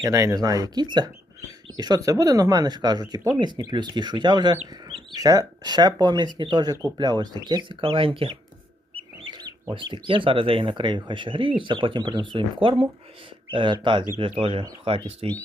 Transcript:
Я навіть не знаю, які це. І що це буде, ну в мене ж кажуть, і помісні, плюс ті, що я вже ще помісні теж купляв. Ось таке цікавеньке. Ось таке. Зараз я її накрию, хай ще гріються, потім принесу їм корму. Тазик вже теж в хаті стоїть.